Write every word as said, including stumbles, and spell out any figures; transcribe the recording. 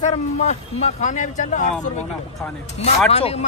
Sir मखाने अभी चल रहा है आठ सौ रुपये किलो। खाने आठ सौ।